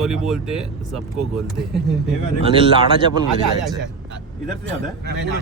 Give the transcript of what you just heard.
बोलते सबको बोलते. आणि लाडाच्या पण घरी जायचंय. इधर से आता है.